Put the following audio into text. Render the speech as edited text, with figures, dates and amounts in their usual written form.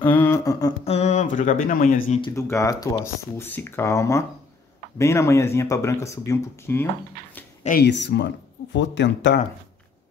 Vou jogar bem na manhãzinha aqui do gato, ó, Susi, calma. Bem na manhãzinha pra branca subir um pouquinho. É isso, mano. Vou tentar.